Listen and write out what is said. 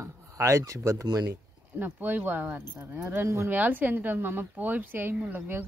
ஆயிடுச்சு 10 மணி. நான் போய் வந்துடுறேன். 2-3 வேலை செஞ்சுட்டு வந்து மாமா, போய் செய்ய முடியல. வெகு.